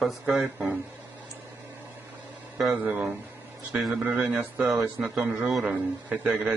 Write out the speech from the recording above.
По скайпу показывал, что изображение осталось на том же уровне, хотя, глядя